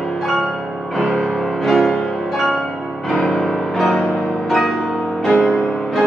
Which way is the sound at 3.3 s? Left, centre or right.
Centre.